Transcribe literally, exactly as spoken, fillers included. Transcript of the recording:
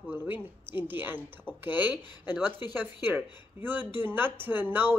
Will win in the end, okay? And what we have here, you do not know.